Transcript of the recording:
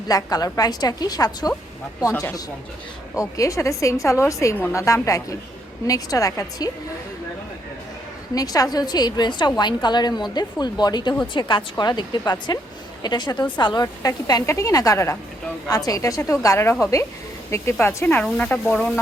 Black colour, প্রাইসটা কি 750। ওকে, সাথে সেম সালোয়ার সেম ওড়না, দামটা একই। নেক্সটটা দেখাচ্ছি। নেক্সট আছে হচ্ছে এই ড্রেসটা ওয়াইন কালারের মধ্যে, ফুল বডিতে হচ্ছে কাজ করা, দেখতে পাচ্ছেন। এটার সাথেও সালোয়ারটা কি প্যান্ট কাটিং না গারারা? আচ্ছা, এটার সাথেও গারারা হবে, দেখতে পাচ্ছেন। আর ওড়নাটা বড় ওড়না।